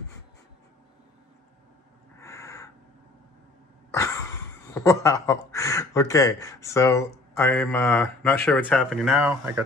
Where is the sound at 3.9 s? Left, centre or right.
Centre.